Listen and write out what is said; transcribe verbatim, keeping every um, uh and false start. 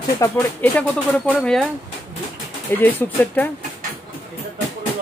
তারপরে এটা কত করে পড়ে ভাইয়া, এই যে এই স্যুপ সেটটা?